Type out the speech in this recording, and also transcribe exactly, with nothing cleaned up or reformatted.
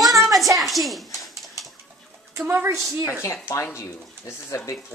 One I'm attacking! Come over here. I can't find you. This is a big